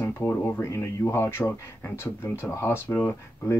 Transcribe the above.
Pulled over in a U-Haul truck and took them to the hospital.